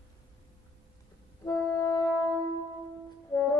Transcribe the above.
(no speech)